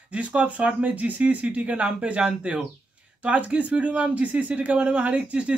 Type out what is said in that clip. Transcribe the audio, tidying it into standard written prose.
जिसको आप शॉर्ट में GCECT के नाम पे जानते हो। तो आज की इस वीडियो में हम GCECT के बारे में हर एक चीज़।